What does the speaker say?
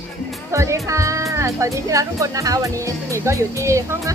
สวัสดีค่ะ สวัสดีที่รักทุกคนนะคะ วันนี้สุนีก็อยู่ที่ห้องอา